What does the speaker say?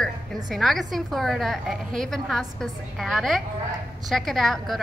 In St. Augustine, Florida, at Haven Hospice Attic. Check it out. Go to